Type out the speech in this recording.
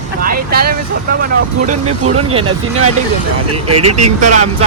भाई, त्याला मी स्वतः बनव, पुढून मी पुढून घेणार, सिनेमॅटिक घेणार. आणि एडिटिंग तर आमचा.